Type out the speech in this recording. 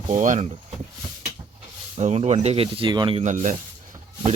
പോകാനുണ്ട്. അതുകൊണ്ട് വണ്ടിയെ കയറ്റി ചെയ്യുവാണെങ്കിൽ നല്ല.